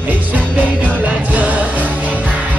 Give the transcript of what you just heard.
ให้ฉันได้ดูแลเธอ